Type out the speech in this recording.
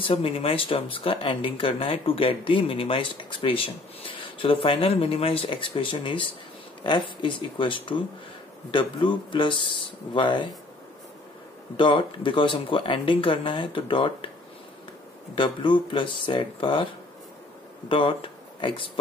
सब minimise terms का ending करना है to get the minimized expression. So the final minimized expression is F is equals to W plus Y dot, because हमको ending करना है तो dot W plus Z bar dot X.